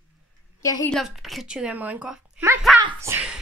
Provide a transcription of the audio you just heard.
Yeah, he loves Pikachu and Minecraft. Minecraft!